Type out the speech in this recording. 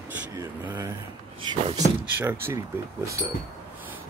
Shit, man. Shark City, Shark City, baby. What's up?